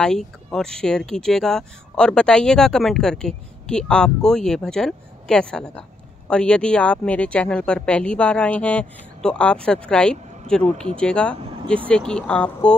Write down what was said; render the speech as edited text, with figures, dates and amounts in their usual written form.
Like और share कीजिएगा और बताइएगा कमेंट करके कि आपको ये भजन कैसा लगा। और यदि आप मेरे चैनल पर पहली बार आए हैं तो आप सब्सक्राइब ज़रूर कीजिएगा, जिससे कि आपको।